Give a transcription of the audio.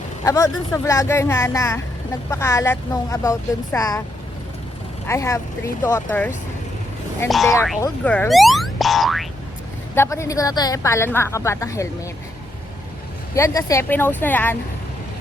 About dun sa vlogger nga na nagpakalat nung about dun sa I have three daughters and they are all girls. Dapat hindi ko na to epalan, mga kabatang helmet. Yan kasi, pinost na yan.